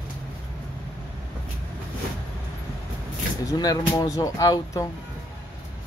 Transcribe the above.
Es un hermoso auto.